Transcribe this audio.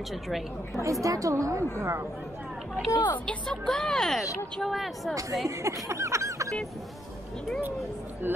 To drink. Is that the lime, girl? No. It's so good. Shut your ass up, man.